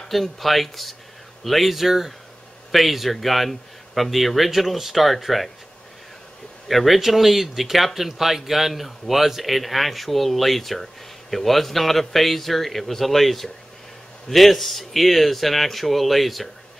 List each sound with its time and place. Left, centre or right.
0.1 s speech: centre
6.7 s speech: centre